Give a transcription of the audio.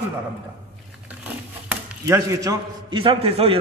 나갑니다. 이해하시겠죠? 이 상태에서.